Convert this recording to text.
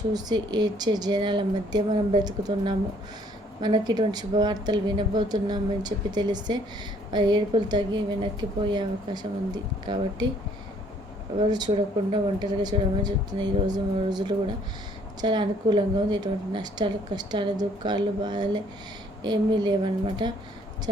చూసి ఏడ్చే జనాల మధ్య మనం బ్రతుకుతున్నాము. మనకి ఇటువంటి శుభవార్తలు వినబోతున్నామని చెప్పి తెలిస్తే ఆ ఏడుపులు తగ్గి వెనక్కిపోయే అవకాశం ఉంది. కాబట్టి ఎవరు చూడకుండా ఒంటరిగా చూడమని చెప్తున్నారు. ఈరోజు 3 రోజులు కూడా చాలా అనుకూలంగా ఉంది. ఎటువంటి నష్టాలు, కష్టాలు, దుఃఖాలు, బాధలు ఏమీ లేవన్నమాట.